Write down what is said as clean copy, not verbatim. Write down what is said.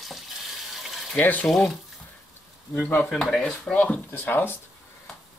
Gleich so, wie man für den Reis braucht. Das heißt,